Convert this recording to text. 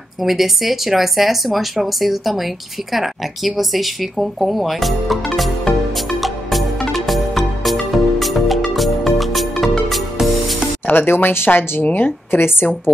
Umedecer, tirar o excesso e mostro pra vocês o tamanho que ficará. Aqui vocês ficam com o antes. Ela deu uma inchadinha, cresceu um pouco.